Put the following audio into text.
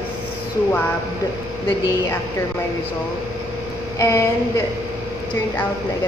Swabbed the day after my result and turned out negative.